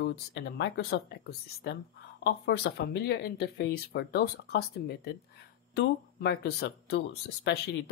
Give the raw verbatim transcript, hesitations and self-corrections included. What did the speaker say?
Roots in the Microsoft ecosystem, offers a familiar interface for those accustomed to Microsoft tools, especially.